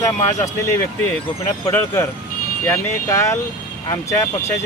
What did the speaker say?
माज असलेले व्यक्ती गोपीनाथ पडळकर यांनी काल आमच्या पक्षाचे.